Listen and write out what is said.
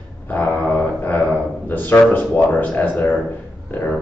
The surface waters as they're